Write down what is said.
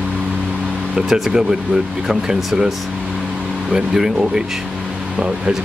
The testicle will become cancerous when during old age. Well, as you